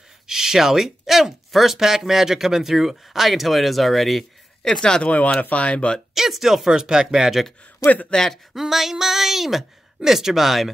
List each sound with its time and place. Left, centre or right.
0.3 s speech: centre
4.6 s speech: centre
5.0 s speech: left
6.1 s speech: centre
6.7 s speech: right
7.8 s a man's voice: left
8.1 s speech: centre
8.5 s speech: centre